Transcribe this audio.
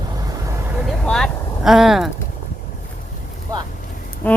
อยู่นิวพอร์ต อ่า บ่